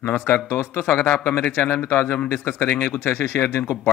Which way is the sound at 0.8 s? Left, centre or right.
Left.